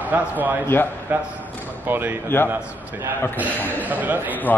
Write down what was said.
That's wide. Yeah. That's body, and then that's teeth. Okay, fine. Have a look. Right.